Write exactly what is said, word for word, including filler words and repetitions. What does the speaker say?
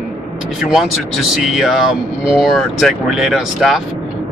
If you want to, to see um, more tech related stuff,